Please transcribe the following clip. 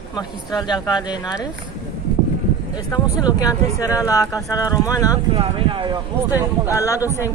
Magistral de Alcalá de Henares. Estamos en lo que antes era la calzada romana. Justo al lado se